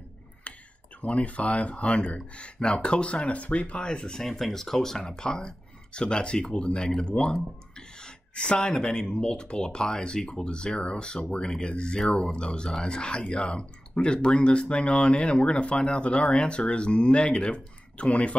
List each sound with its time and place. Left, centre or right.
1.0 s speech: left